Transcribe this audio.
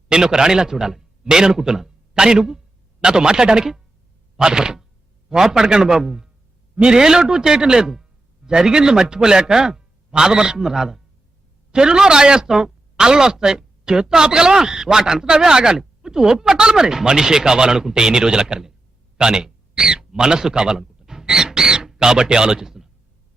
నిన్ను ఒక రాణిలా చూడాలని నేను అనుకుంటున్నాను, కానీ నువ్వు నాతో మాట్లాడడానికి బాధపడుతున్నావు. కోపడకండి బాబు, మీరే లోటు చేయటం లేదు. జరిగింది మర్చిపోలేక బాధపడుతుంది రాధ. చెరువులో రాయేస్తాం, అలలు వస్తాయి, చేత్తో ఆపగలమా? వాటంతటా అవే ఆగాలి. కొంచెం ఓపిక పట్టాలి మరి. మనిషే కావాలనుకుంటే ఎన్ని రోజులు అక్కర్లేదు, కానీ మనస్సు కావాలనుకుంటున్నాను కాబట్టి ఆలోచిస్తున్నాను.